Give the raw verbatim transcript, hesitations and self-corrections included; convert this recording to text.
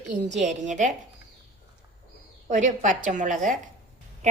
ഇഞ്ചി അരിഞ്ഞത്, ഒരു പച്ചമുളക്.